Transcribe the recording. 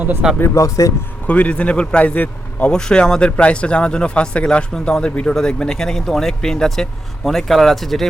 সাব্বির ব্লগসে খুবই রিজনেবল প্রাইসে। অবশ্যই আমাদের প্রাইসটা জানার জন্য ফার্স্ট থেকে লাস্ট পর্যন্ত আমাদের ভিডিওটা দেখবেন। এখানে কিন্তু অনেক প্রিন্ট আছে, অনেক কালার আছে, যেটাই।